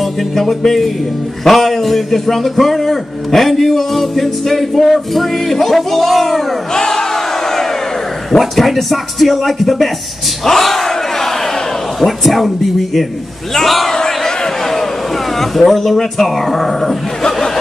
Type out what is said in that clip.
Can come with me. I live just round the corner, and you all can stay for free. Hopeful R! What kind of socks do you like the best? Argyle! What town be we in? Loretto! Or Loretta.